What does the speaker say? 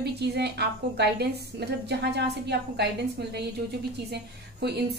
भी चीजें आपको गाइडेंस, मतलब जहां जहां से भी आपको गाइडेंस मिल रही है, जो जो भी चीजें कोई